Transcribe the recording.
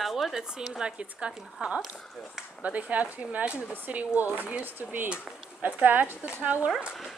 Tower that seems like it's cut in half, but they have to imagine that the city walls used to be attached to the tower.